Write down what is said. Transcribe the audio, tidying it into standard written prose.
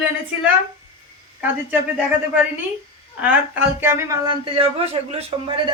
এনেছিলাম, কাজের চাপে দেখাতে পারিনি। আর কালকে আমি মাল আনতে যাব, সেগুলো সোমবারে।